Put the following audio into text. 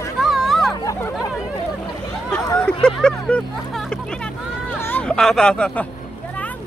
알았어, 알았어, 알았어.